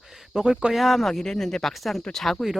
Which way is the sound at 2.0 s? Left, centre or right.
Centre.